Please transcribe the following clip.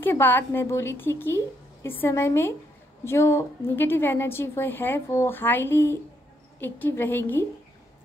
के बाद मैं बोली थी कि इस समय में जो निगेटिव एनर्जी वो है वो हाईली एक्टिव रहेंगी।